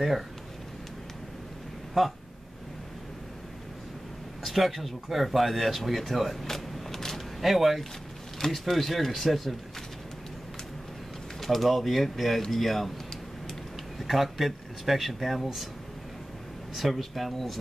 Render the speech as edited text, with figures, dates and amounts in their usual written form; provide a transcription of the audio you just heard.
There. Huh. Instructions will clarify this when we get to it. Anyway, these sprues here consist of all the cockpit inspection panels, service panels,